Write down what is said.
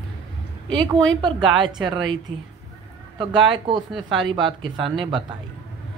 एक वहीं पर गाय चर रही थी, तो गाय को उसने सारी बात किसान ने बताई।